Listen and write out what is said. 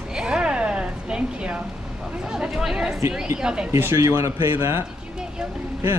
Good, thank you. Did you want your receipt? No, thank you. You sure you want to pay that? Did you get yogurt? Yeah.